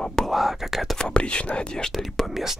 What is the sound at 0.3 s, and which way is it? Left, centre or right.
Speech, centre.